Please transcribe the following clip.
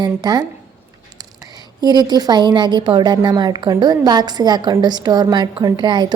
ಅಂತ. ಈ ರೀತಿ ಫೈನಾಗಿ ಪೌಡರ್ನ ಮಾಡಿಕೊಂಡು ಒಂದು ಬಾಕ್ಸಿಗೆ ಹಾಕ್ಕೊಂಡು ಸ್ಟೋರ್ ಮಾಡಿಕೊಂಡ್ರೆ ಆಯಿತು.